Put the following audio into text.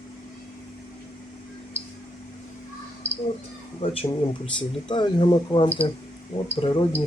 От, бачимо, імпульси влітають гамма-кванти. От природні.